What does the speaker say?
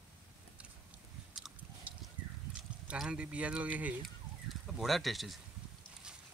ତା ସାଙ୍ଗେ ପିଆଜ ଲଗେଇ ଖାଇବେ। ବଢ଼ିଆ ଟେଷ୍ଟ ଅଛି।